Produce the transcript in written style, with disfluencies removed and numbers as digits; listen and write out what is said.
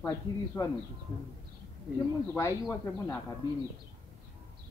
Kwatiri isu vanhu vechikuru. Chimunzwaiwo semunhu akabereka.